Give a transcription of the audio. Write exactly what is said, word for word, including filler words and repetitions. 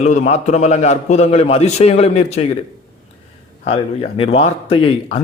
செல்வது மாத்திரமல்ல, அங்கே அற்புதங்களையும் அதிசயங்களையும் நீர் செய்கிறீர். ஹல்லேலூயா. நீர் வார்த்தையை.